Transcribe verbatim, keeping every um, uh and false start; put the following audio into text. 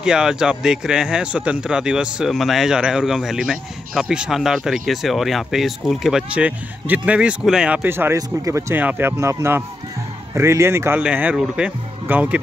कि आज आप देख रहे हैं स्वतंत्रता दिवस मनाया जा रहा है उर्गम वैली में काफ़ी शानदार तरीके से। और यहाँ पे स्कूल के बच्चे, जितने भी स्कूल हैं यहाँ पे, सारे स्कूल के बच्चे यहाँ पे अपना अपना रैलियाँ निकाल रहे हैं रोड पे गांव के।